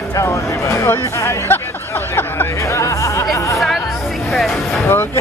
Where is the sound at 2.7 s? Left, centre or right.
Left.